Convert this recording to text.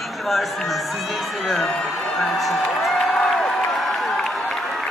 İyi ki varsınız. Sizleri seviyorum. Elçin.